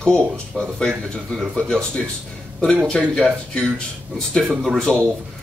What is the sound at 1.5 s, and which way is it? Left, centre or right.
Speech, centre.